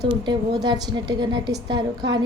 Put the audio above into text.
ఉంటే ఓదార్చినట్టుగా నటిస్తారు. కానీ.